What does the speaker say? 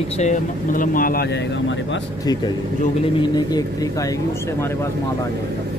से मतलब माल आ जाएगा हमारे पास। ठीक है जी। जो अगले महीने की 1 तारीख आएगी उससे हमारे पास माल आ जाएगा।